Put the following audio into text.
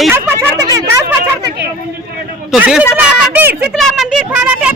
10 বছর থেকে, 10 বছর থেকে। তো শীতলা মন্দির, শীতলা মন্দির।